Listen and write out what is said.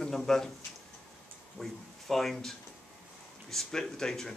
Number, we split the data in